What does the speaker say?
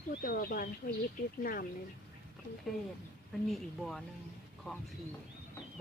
พูดแต่ว่าบ้านเขาอยู่ติดน้ำเลย เคยเห็นมันมีอีกบ่อหนึ่งของที่